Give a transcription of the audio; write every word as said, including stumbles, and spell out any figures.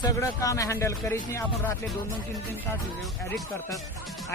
सगळं काम हँडल करीत आपण रातले दोन दोन तीन तीन तास व्हिडिओ एडिट करतात.